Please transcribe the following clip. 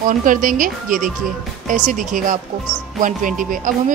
On कर देंगे। ये देखिए ऐसे दिखेगा आपको 120 पे। अब हमें।